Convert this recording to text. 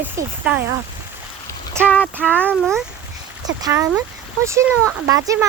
수 있어요. 자, 다음은 호시노 마지막.